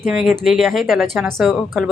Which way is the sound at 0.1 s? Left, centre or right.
Centre.